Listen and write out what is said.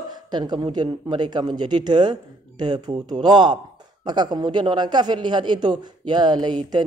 dan kemudian mereka menjadi debu turab. Maka kemudian orang kafir lihat itu, ya laitani.